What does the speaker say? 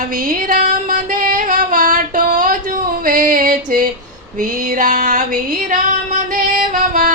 વીરમ દેવ વાટો જુએ છે, વીરા વીરમ દેવ.